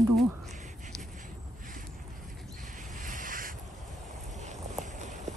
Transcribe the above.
ดู